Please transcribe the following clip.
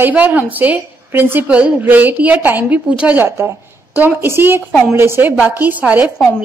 कई बार हमसे principal, rate या टाइम भी पूछा जाता है, तो हम इसी एक फॉर्मूले से बाकी सारे फॉर्मूले।